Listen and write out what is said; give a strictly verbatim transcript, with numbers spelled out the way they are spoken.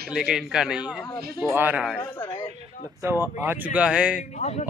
लेकिन इनका नहीं है, वो आ रहा है, लगता है वो आ चुका है।